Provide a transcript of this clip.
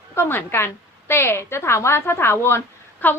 ก็เหมือนกัน แต่จะถามว่าถ้าถาวรคำ